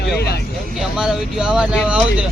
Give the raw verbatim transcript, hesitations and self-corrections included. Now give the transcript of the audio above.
કેમ કે અમારા વિડીયો આવા નવા આવશે.